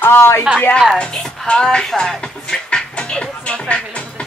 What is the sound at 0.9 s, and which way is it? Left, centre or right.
Speech, centre.